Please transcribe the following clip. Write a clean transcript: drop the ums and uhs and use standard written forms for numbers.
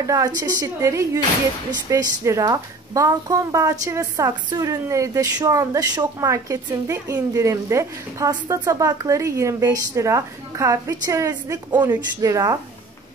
Bardağı çeşitleri 175 lira. Balkon, bahçe ve saksı ürünleri de şu anda Şok Market'inde indirimde. Pasta tabakları 25 lira. Kalpli çerezlik 13 lira.